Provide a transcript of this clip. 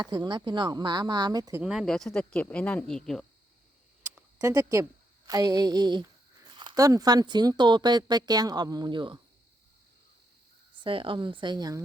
ถึงนะพี่น้องหมามาไม่ถึงนะ เดี๋ยวฉันจะเก็บไอ้นั่นอีกอยู่ ฉันจะเก็บไอ้ต้นฟันสิงโตไปแกงอ่อมอยู่ ใส่อ่อมใส่หยัง